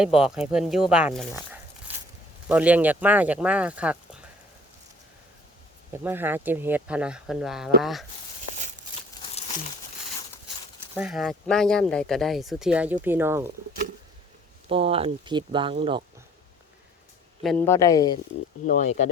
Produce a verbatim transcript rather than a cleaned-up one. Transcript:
บอกให้เพิ่นอยู่บ้านนั่นล่ะ บ่เลี้ยงอยากมาอยากมาคัก อยากมาหาเก็บเห็ดพะนะเพิ่นว่าว่า มาหามาย่ำใดก็ได้สุเทียอยู่พี่น้อง บ่อันผิดหวังดอก แม่นบ่ได้หน่อยก็